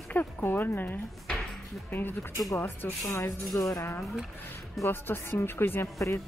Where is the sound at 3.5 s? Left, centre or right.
Left.